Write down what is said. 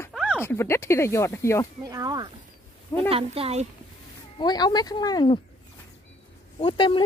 คิดว่าเด็ดทีละยอดละยอด ไม่เอาอ่ะ ไม่ทันใจ โอ้ยเอาไหมข้างล่างหนูโอ้เต็มเลย